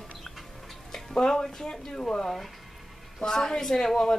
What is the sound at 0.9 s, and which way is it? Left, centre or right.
Music, left.